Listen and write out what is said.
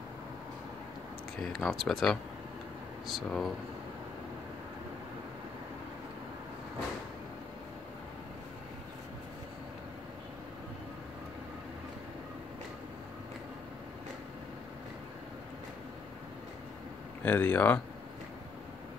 Okay, now it's better. So here they are.